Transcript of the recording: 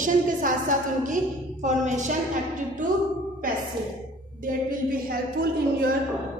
के साथ साथ उनकी formation active to passive. That will be helpful in your.